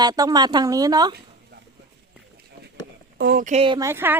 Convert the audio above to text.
ต้องมาทางนี้เนาะ โอเคไหมคะ?